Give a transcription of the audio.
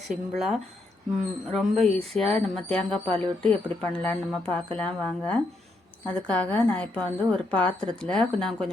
சிம்பிளாக ரொம்ப ஈஸியாக நம்ம தேங்காய் பால் விட்டு எப்படி பண்ணலான்னு நம்ம பார்க்கலாம் வாங்க. அதுக்காக நான் இப்போ வந்து ஒரு பாத்திரத்தில் நான் கொஞ்சம்.